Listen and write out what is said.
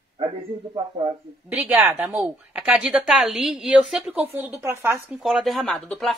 Adesivo dupla face. Obrigada, amor. A Cadida tá ali e eu sempre confundo dupla face com cola derramada. Dupla